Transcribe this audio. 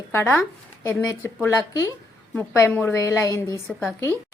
ఇక్కడ 8 ట్రిప్పులకి 33,000 అయింది ఇసుకకి.